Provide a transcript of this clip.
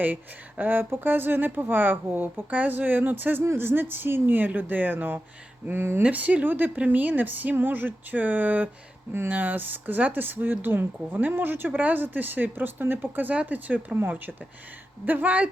Показує неповагу, показує, ну, це знецінює людину. Не всі люди прямі, не всі можуть сказати свою думку. Вони можуть образитися і просто не показати цього і промовчати. Давайте.